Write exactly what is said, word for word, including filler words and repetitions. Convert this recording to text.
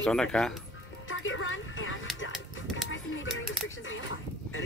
Son acá. Target run and done. Pricing may vary, restrictions may apply.